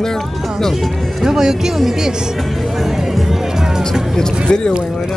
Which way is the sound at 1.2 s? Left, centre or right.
Centre.